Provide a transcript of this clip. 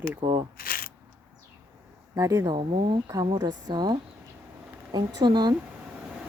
그리고 날이 너무 가물어서 앵초는.